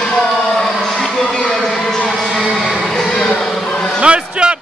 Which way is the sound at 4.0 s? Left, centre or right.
Right.